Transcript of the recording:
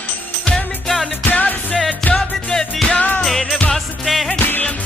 प्रेमिका ने प्यार से जो भी दे दिया। तेरे वास्ते है नीलम।